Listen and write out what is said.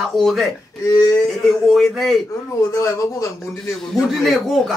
ũthe. Ĩĩ. Ũĩthe. Nũndũ ũthe waema kũka ngundi nĩ kũka. Ngundi nĩ kũka.